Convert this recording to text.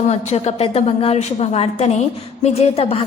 వచ్చే ఒక పెద్ద బంగారు శుభవార్తని మీ జీవిత.